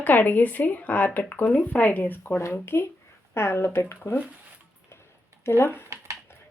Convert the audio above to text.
కడిగేసి ఆరపెట్టుకొని ఫ్రై చేసుకోవడానికి ప్యాన్లో పెట్టుకుని ఇలా.